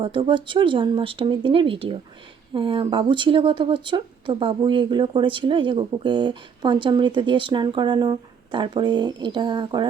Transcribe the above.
গত বছর জন্মাষ্টমীর দিনের ভিডিও। বাবু ছিল গত বছর, তো বাবুই এগুলো করেছিল। এই যে গপুকে পঞ্চামৃত দিয়ে স্নান করানো, তারপরে এটা করা।